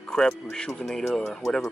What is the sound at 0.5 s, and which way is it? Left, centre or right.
Speech, centre.